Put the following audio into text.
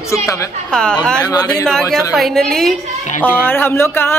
उत्सुक था मैं। हाँ, आज वो दिन आ गया फाइनली। और हम लोग कहाँ?